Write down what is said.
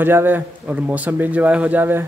जावे और मौसम भी इंजॉय हो जावे।